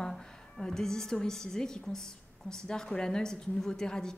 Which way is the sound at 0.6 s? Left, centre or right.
Centre.